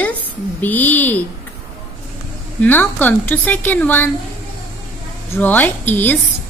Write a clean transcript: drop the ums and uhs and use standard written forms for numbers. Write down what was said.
Is big. Now come to second one. Roy is